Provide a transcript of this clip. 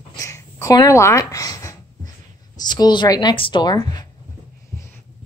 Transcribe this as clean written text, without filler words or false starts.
Corner lot, school's right next door.